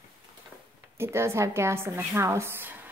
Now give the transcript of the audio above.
It does have gas in the house.